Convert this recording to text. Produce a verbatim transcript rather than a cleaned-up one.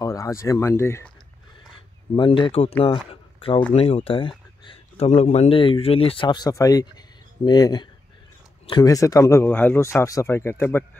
और आज है मंडे। मंडे को उतना क्राउड नहीं होता है, तो हम लोग मंडे यूजुअली साफ़ सफाई में, वैसे तो हम लोग हर रोज़ साफ़ सफाई करते हैं, बट।